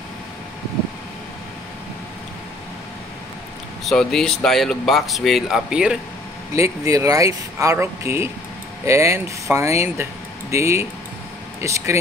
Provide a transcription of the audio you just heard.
So this dialog box will appear. Click the right arrow key and find the screen.